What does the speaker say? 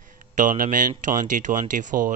Tournament 2024.